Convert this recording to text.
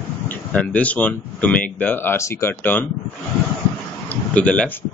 And this one to make the RC car turn to the left.